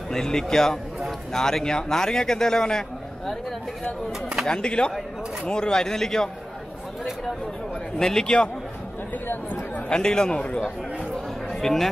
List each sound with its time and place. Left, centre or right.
0.1 s a man's voice: centre
4.5 s a man's voice: left
8.0 s a man's voice: centre
9.5 s chatter: left
9.9 s a man's voice: left
11.6 s speech: centre